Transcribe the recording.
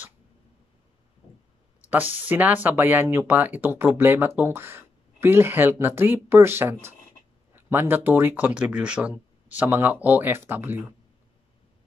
Tas sinasabayan nyo pa itong problema tong PhilHealth na 3% mandatory contribution sa mga OFW.